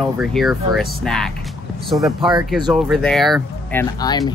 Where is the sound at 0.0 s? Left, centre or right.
Centre.